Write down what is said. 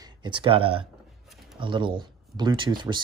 It's got a little Bluetooth receiver.